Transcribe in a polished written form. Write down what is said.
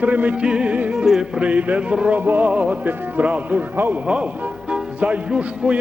Тремтіли, прийде з роботи, зразу ж гав-гав, за юшку.